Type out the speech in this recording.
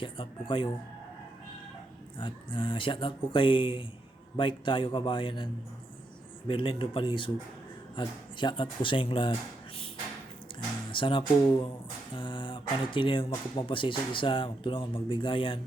Shout out po kayo. At shout out po kay Bike Tayo Kabayan ng Berlindo Paliso. At shout out po sa inyong lahat. Sana po panatili yung makupampa sa isa't isa, magtulungan, magbigayan.